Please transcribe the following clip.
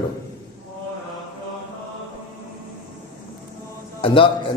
എന്താ?